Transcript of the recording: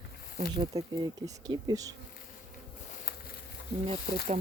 Вже такий якийсь кіпіш. Не.